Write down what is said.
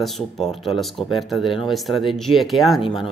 Dà supporto alla scoperta delle nuove strategie che animano